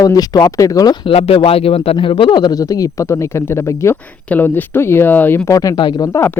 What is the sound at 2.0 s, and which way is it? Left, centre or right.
Speech, left.